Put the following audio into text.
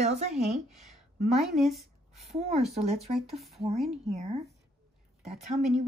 Bales of hay minus 4. So let's write the 4 in here. That's how many.